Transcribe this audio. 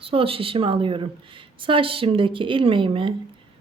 Sol şişimi alıyorum. Sağ şişimdeki ilmeğimi